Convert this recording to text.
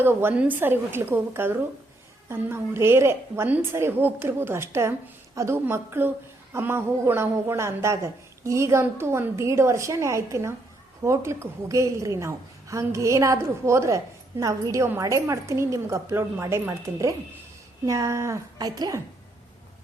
ಒಂದು ಸಾರಿ ಹೋಟ್ಲಿಗೆ ಹೋಗ್ಬೇಕಾದ್ರೂ ನಾವು ರೇರೆ ಒಂದು ಸರಿ ಹೋಗ್ತಿರ್ಬೋದು ಅಷ್ಟೇ. ಅದು ಮಕ್ಕಳು ಅಮ್ಮ ಹೋಗೋಣ ಹೋಗೋಣ ಅಂದಾಗ. ಈಗಂತೂ ಒಂದು 1.5 ವರ್ಷನೇ ಆಯ್ತು ನಾವು ಹೋಟ್ಲಿಗೆ ಹೋಗೇ ಇಲ್ಲರಿ ನಾವು. ಹಂಗೇನಾದರೂ ಹೋದ್ರೆ ನಾವು ವಿಡಿಯೋ ಮಾಡೇ ಮಾಡ್ತೀನಿ, ನಿಮ್ಗೆ ಅಪ್ಲೋಡ್ ಮಾಡೇ ಮಾಡ್ತೀನಿ ರೀ. ಆಯ್ತು ರೀ.